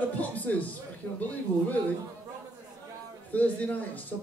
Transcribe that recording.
The Pops is fucking unbelievable, really. Thursday night, top.